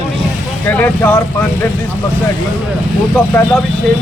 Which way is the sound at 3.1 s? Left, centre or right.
Centre.